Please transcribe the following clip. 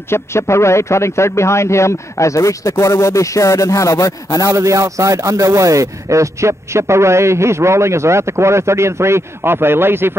Chip Chip Hooray trotting third behind him. As they reach the quarter will be Sheridan Hanover, and out of the outside underway is Chip Chip Hooray. He's rolling as they're at the quarter, 30-3 off a lazy.